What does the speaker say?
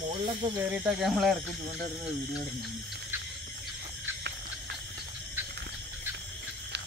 മുകളിലൊക്കെ കയറിയിട്ടൊക്കെ നമ്മളെ ഇറക്കി ചൂണ്ടിടുന്ന വീഡിയോ ഇടുന്നതാണ്.